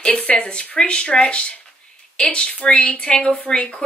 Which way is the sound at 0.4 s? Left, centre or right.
Left.